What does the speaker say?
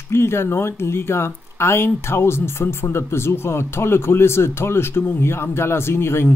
Spiel der 9. Liga, 1500 Besucher, tolle Kulisse, tolle Stimmung hier am Galassini-Ring.